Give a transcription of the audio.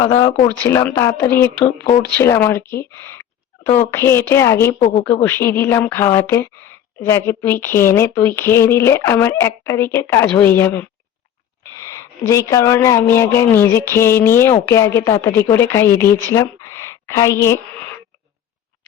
দাওয়া করছিলাম, তাড়াতাড়ি একটু করছিলাম আর কি। তো খেয়ে টেয়ে আগেই পকুকে বসিয়ে দিলাম খাওয়াতে, যাকে তুই খেয়ে নে, তুই খেয়ে নিলে আমার 1 তারিখের কাজ হয়ে যাবে। যেই কারণে আমি আগে নিজে খেয়ে নিয়ে ওকে আগে তাড়াতাড়ি করে খাইয়ে দিয়েছিলাম। খাইয়ে।